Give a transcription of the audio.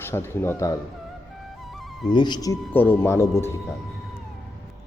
স্বাধীনতার, নিশ্চিত করো মানবাধিকার।